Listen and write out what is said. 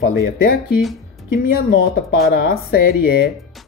Falei até aqui que minha nota para a série é